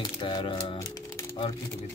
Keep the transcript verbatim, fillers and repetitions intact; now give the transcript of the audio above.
That uh, a lot of people get.